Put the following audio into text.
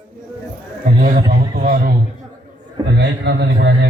మరి ప్రభుత్వం వారు రైతులందరినీ కూడా అనేక.